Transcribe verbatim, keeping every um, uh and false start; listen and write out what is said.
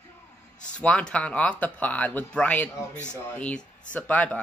Swanton off the pod with Bryan. Oh, he's gone. He's bye-bye.